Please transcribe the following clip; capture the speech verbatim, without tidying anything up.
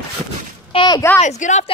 Hey guys, get off that.